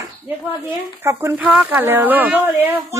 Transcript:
เรียกพ่อสิ ขอบคุณพ่อกันเร็วลูก พ่อเร็ว